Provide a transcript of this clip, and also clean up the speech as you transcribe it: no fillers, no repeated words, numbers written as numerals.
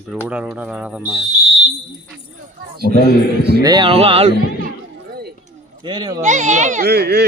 இப்படி ஊடால ஊடால வராதம்மா. முதல் வெற்றி புள்ளி. டேய், அவனுக்குலாம் ஆள்.